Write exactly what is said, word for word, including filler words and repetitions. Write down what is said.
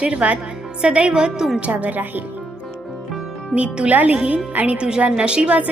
आशीर्वाद सदैव तुमच्यावर राहील. मी तुला लिहीन आणि तुझ्या नशिबाचे.